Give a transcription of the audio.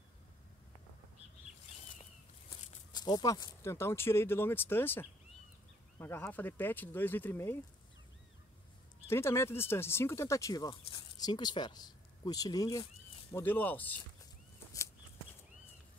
Opa, tentar um tiro aí de longa distância. Uma garrafa de PET de 2,5 litros. 30 metros de distância, 5 tentativas, ó. 5 esferas. Com estilingue, modelo Alce.